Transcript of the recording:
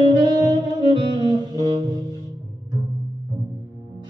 (no speech)